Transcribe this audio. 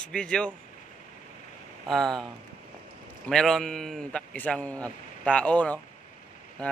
Video, meron isang tao, no, na